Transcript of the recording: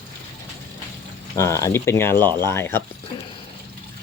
อันนี้เป็นงานหล่อลายครับ